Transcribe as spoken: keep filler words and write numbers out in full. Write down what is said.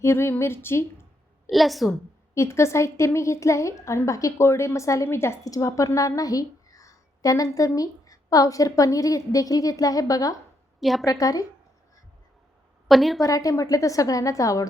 हिरवी मिरची, लसूण इतकं साहित्य मी घेतलं आहे आणि बाकी कोरडे मसाले मी जास्तीचे वापरणार नाही. त्यानंतर मी पावशेर पनीर देखील घेतलं आहे. बघा या प्रकारे पनीर पराठे म्हटले तर सगळ्यांनाच आवडतो.